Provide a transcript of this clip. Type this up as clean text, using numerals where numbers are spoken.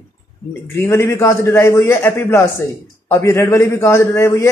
Green वाली भी कहाँ से डिराइव हुई है? एपीब्लास्ट से ही। अब ये रेड वाली भी कहाँ से डिराइव हुई है?